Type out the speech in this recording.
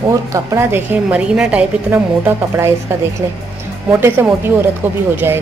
और कपड़ा देखें, मरीना टाइप इतना मोटा कपड़ा है इसका, देख लें, मोटे से मोटी औरत को भी हो जाएगा।